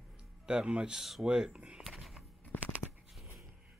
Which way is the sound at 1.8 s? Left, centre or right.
Centre.